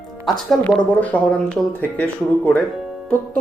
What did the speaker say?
আজকাল বড় বড় শহরাঞ্চল থেকে শুরু করে প্রত্যন্ত